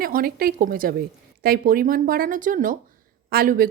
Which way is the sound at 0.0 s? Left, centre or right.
Right.